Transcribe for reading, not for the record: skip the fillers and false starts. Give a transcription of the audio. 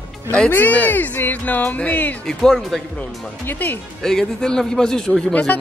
Έτσι είναι. Νομίζεις, νομίζεις. Ναι. Η κόρη μου θα έχει πρόβλημα. Γιατί; Γιατί θέλει να βγει μαζί σου, όχι μαζί μου.